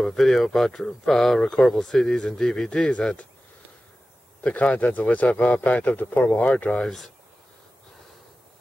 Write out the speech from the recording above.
A video about recordable CDs and DVDs, and the contents of which I've backed up to portable hard drives.